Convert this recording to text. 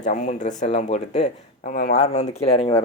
ஜம்முன்னு ட்ரெஸ் எல்லாம் போட்டுட்டு நம்ம மாறன் வந்து கீழே இறங்கி.